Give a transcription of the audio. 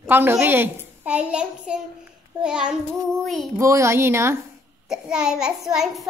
Con được cái gì? Thầy Giáng sinh làm vui. Vui rồi gì nữa? Rồi và.